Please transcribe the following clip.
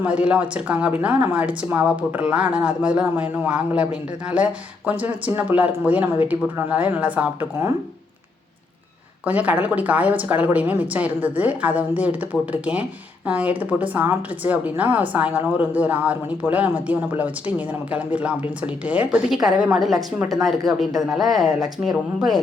மாதிரிலாம் வச்சுருக்காங்க அப்படின்னா நம்ம அடித்து மாவாக போட்டுடலாம். ஆனால் அது மாதிரிலாம் நம்ம இன்னும் வாங்கலை அப்படின்றதுனால கொஞ்சம் சின்ன புல்லாக இருக்கும்போதே நம்ம வெட்டி போட்டுட்டோம்னாலே நல்லா சாப்பிட்டுக்கும். கொஞ்சம் கடலைக்கொடி காய வச்ச கடலைக்கொடியுமே மிச்சம் இருந்தது, அதை வந்து எடுத்து போட்டிருக்கேன். எடுத்து போட்டு சாப்பிட்ருச்சு அப்படின்னா சாயங்காலம் ஒரு 6 மணி போல் நம்ம தீவன புல்லை வச்சுட்டு இங்கேருந்து நம்ம கிளம்பிடலாம் அப்படின்னு சொல்லிட்டு. இப்போதைக்கு கறவை மாடு லக்ஷ்மி மட்டும்தான் இருக்குது அப்படின்றதுனால லக்ஷ்மியை ரொம்ப